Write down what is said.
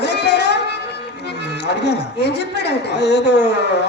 చెప్పారా? అడిగాను. ఏం చెప్పాడంటే? ఏదో.